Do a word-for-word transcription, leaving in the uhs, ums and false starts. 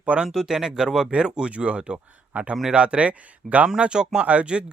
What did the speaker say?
પરંતુ તેને ગર્વભેર ઉજવ્યો હતો. આઠમની રાત્રે ગામના ચોકમાં આયોજિત.